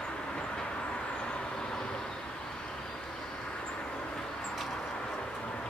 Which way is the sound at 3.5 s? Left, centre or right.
Left.